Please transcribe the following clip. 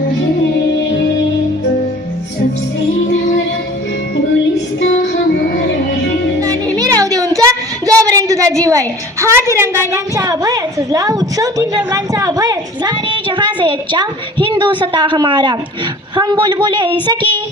सबसे न्यारा गुलिस्तां हमारा है. नेहमी राहू दे उंच, जोपर्यंत तुझा जीव आहे. हा तिरंगा रंगांचा अभय सुजला उत्सव, तीन रंगांचा अभय सुजला. सारे जहां से अच्छा हिंदुस्तां हमारा, हम बुलबुलें इसकी.